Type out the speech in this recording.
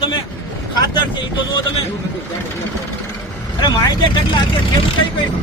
તમે ખાતર છે એ તો જુઓ તમે. અરે માહિતી ઢગલા અત્યારે ખેડૂત કઈ કઈ.